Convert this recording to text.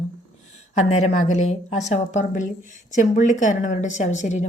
അന്നേരം അകലെ ആ ശവപ്പറമ്പിൽ ചെമ്പുള്ളിക്കാരണവരുടെ ശവശരീരം.